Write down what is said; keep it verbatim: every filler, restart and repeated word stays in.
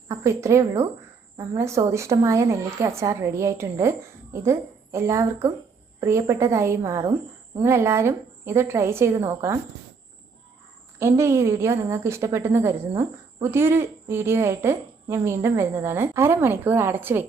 അപ്പോൾ ഇത്രയേ ഉള്ളൂ, നമ്മൾ സ്വാദിഷ്ടമായ നെല്ലിക്ക അച്ചാർ റെഡിയായിട്ടുണ്ട്. ഇത് എല്ലാവർക്കും പ്രിയപ്പെട്ടതായി മാറും. നിങ്ങളെല്ലാവരും ഇത് ട്രൈ ചെയ്ത് നോക്കണം. എന്റെ ഈ വീഡിയോ നിങ്ങൾക്ക് ഇഷ്ടപ്പെട്ടെന്ന് കരുതുന്നു. പുതിയൊരു വീഡിയോ ആയിട്ട് ഞാൻ വീണ്ടും വരുന്നതാണ്. അരമണിക്കൂർ അടച്ചു വെക്കും.